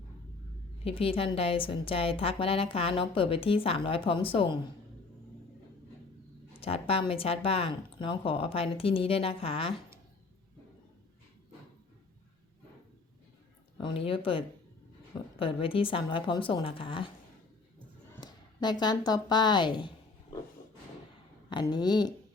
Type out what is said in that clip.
พี่ๆท่านใดสนใจทักมาได้นะคะ น้องเปิดไปที่ 300 พร้อมส่ง ชัดบ้างไม่ชัดบ้าง น้องขออภัยณที่นี้ด้วยนะคะ ตรงนี้เปิดไว้ที่ 300 พร้อมส่งนะคะ รายการต่อไป อันนี้